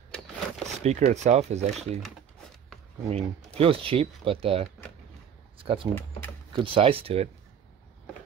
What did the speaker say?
Speaker itself is actually, I mean, feels cheap, but it's got some good size to it.